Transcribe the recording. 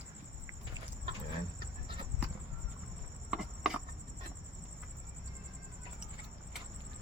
Yan.